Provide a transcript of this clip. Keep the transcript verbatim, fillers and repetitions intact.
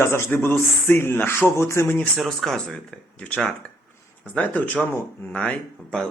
Я завжди буду сильна. Що ви оце мені все розказуєте, дівчатка? Знаєте, у чому най...